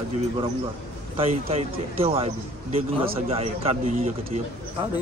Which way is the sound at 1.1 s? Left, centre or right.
Centre.